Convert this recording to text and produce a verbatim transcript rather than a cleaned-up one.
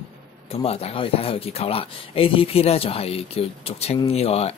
咁啊，大家可以睇下佢結構啦。A T P 咧就係叫俗稱呢個。